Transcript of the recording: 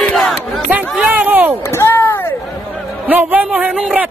Santiago, nos vemos en un ratito.